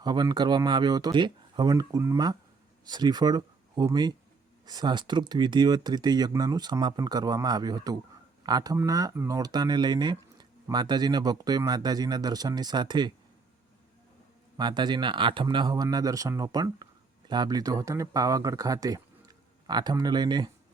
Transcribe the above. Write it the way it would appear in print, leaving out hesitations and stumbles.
હવન કરવામાં આવ્યો હતો, જે હવન કુંડમાં શ્રીફળ હોમી શાસ્ત્રોક્ત વિધિવત રીતે યજ્ઞનું સમાપન કરવામાં આવ્યું હતું. આઠમના નોરતાને લઈને માતાજીના ભક્તોએ માતાજીના દર્શનની સાથે માતાજીના આઠમના હવનના દર્શનનો પણ લાભ લીધો હતો અને પાવાગઢ ખાતે આઠમને લઈને.